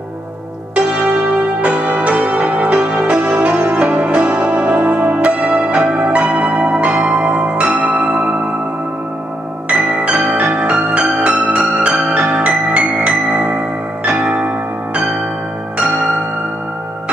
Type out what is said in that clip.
(no speech)